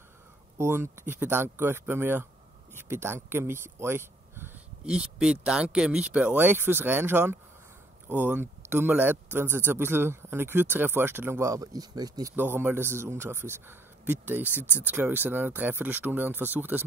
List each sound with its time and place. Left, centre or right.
0.6 s speech: centre